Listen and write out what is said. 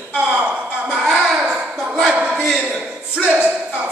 My eyes, my life began to flesh.